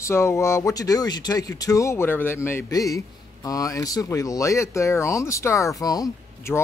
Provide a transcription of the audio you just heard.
So what you do is you take your tool, whatever that may be, and simply lay it there on the styrofoam, draw